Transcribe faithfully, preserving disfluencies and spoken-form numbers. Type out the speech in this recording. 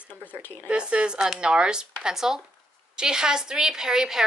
Number thirteen, I guess. This is a NARS pencil. She has three Peripera.